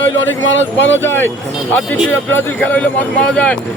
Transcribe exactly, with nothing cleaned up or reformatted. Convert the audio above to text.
হইলে অনেক মানুষ মারা যায়, আর্জেন্টিনা ব্রাজিল খেলা হইলে মানুষ মারা যায়।